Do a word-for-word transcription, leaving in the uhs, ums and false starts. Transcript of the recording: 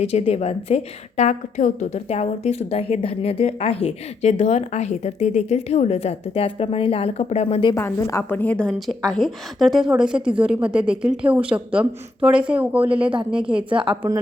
जे देवांचे टाक ठेवतो तर त्यावरती सुद्धा हे धान्य जे आहे, जे धन आहे तर ते देखील ठेवलं जातं. त्याचप्रमाणे लाल कपड्यामध्ये बांधून आपण हे धन जे आहे तर ते थोडेसे तिजोरीमध्ये देखील ठेवू शकतो. थोडेसे उगवलेले धान्य घ्यायचं आपण.